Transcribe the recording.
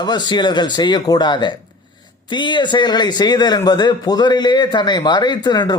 தவசீலர்கள் செய்யக்கூடாத தீய செயல்களை செய்தல் என்பது புதரிலே தன்னை மறைத்து நின்று.